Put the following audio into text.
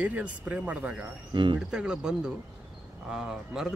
Aerial spray ಮಾಡಿದಾಗ ಮಿಡತೆಗಳು ಬಂದು ಆ ಮರದ.